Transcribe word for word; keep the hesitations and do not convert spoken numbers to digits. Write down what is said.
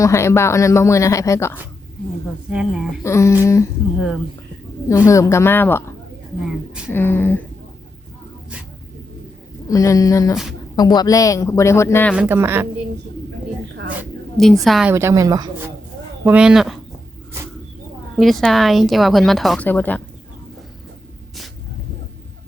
ให้บ่าวอันนั้นบ่มื้อนะให้ไผเกาะ ให้บ่แซ่นแหน่ อืม เหิม ลุงเหิมก็มาบ่ แม่น อืมมันนั่นนั่นเนาะบักบวบแรงบ่ได้รดน้ำมันก็มา ดินดินขาว ดินทรายบ่จักแม่นบ่บ่แม่นเนาะมีแต่ทรายจักว่าเพิ่นมาถอกใส่บ่จัก